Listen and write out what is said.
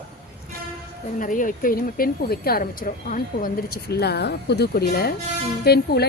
நிறைய வைக்க இனிமேல் பெண் பூ வைக்க ஆரம்பிச்சிடும். ஆண் பூ வந்துடுச்சு ஃபுல்லாக புது கொடியில். பெண் பூலாம்.